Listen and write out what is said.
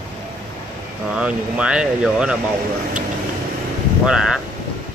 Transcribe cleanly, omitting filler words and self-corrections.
Đó, những con máy ở giữa là bầu rồi. Quá đã.